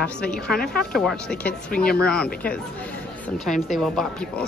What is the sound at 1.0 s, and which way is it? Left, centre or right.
A woman's voice, centre.